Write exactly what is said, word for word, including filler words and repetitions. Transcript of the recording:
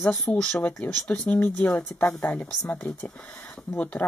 Засушивать, что с ними делать и так далее. Посмотрите. Вот.